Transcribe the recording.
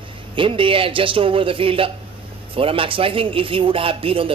In the air, just over the fielder for a max. So I think if he would have been on the